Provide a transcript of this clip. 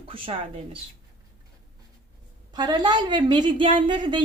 Kuşağı denir. Paralel ve meridyenleri de